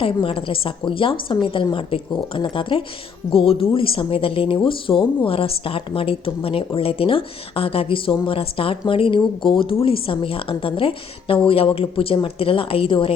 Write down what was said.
Time ಮಾಡಿದ್ರೆ ಸಾಕು. ಯಾವ ಸಮಯದಲ್ಲಿ ಮಾಡಬೇಕು ಅನ್ನೋದಾದರೆ ಗೋಧೂಳಿ ಸಮಯದಲ್ಲಿ ನೀವು ಸೋಮವಾರ ಸ್ಟಾರ್ಟ್ ಮಾಡಿ ತುಂಬಾ ಒಳ್ಳೆಯ ದಿನ. ಹಾಗಾಗಿ ಸೋಮವಾರ ಸ್ಟಾರ್ಟ್ ಮಾಡಿ ನೀವು ಗೋಧೂಳಿ ಸಮಯ ಅಂತಂದರೆ ನಾವು ಯಾವಾಗಲೂ ಪೂಜೆ ಮಾಡ್ತೀರಲ್ಲ 5:30.